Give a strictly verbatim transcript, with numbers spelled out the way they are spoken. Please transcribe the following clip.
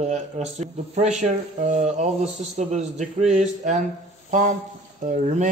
The pressure uh, of the system is decreased and pump uh, remains.